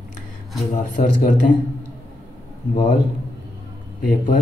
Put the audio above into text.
जब आप सर्च करते हैं वॉलपेपर।